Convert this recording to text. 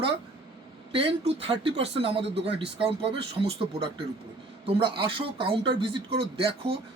10 to 30% আমাদের দোকানে discount পাবে সমস্ত প্রোডাক্টের উপরে। তোমরা আসো, কাউন্টার ভিজিট করো, দেখো।